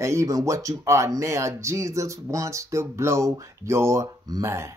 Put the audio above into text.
And even what you are now. Jesus wants to blow your mind.